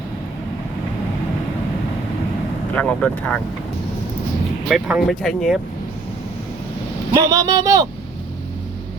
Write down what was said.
กำลังออกเดินทาง ไม่พังไม่ใช่เงียบ โมโมโมโม.